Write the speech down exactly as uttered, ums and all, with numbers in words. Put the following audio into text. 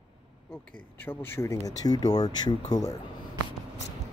Okay, troubleshooting a two-door TruCooler.